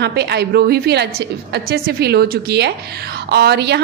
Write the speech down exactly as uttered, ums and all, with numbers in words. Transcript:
पे आईब्रो भी फिर अच्छे अच्छे से फिल हो चुकी है। और यहाँ।